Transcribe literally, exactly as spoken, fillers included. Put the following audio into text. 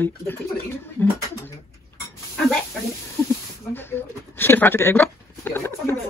Mm-hmm. I'm black. She fried chicken egg roll.